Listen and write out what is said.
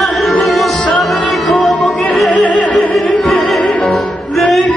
No sabré cómo quererte.